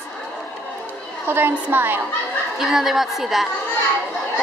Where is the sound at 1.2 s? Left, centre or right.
Right.